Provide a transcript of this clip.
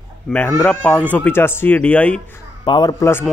Mahindra 585 DI power plus.